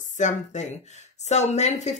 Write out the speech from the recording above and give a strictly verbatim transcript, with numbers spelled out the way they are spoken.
Something. So men